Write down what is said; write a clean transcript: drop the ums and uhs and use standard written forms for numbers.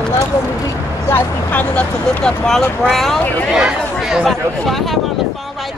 Love one. Would you guys be kind enough to lift up Marla Brown? So I have her on the phone right